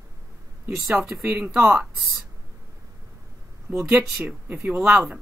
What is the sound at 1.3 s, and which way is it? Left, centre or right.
Speech, centre.